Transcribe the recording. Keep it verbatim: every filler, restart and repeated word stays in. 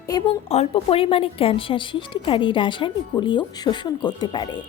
এবং অল্প পরিমাণে ক্যান্সার সৃষ্টিকারী রাসায়নিকগুলিও শোষণ করতে পারে।